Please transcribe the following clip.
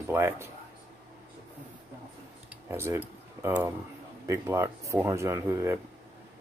Black. Has a big block 400 on the hood of that.